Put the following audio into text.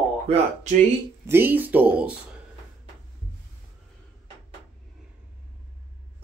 Right, G, these doors.